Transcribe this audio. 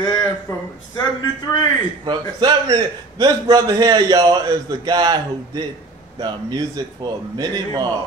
Yeah, from 73. From 70. This brother here, y'all, is the guy who did the music for Minnie Mouse.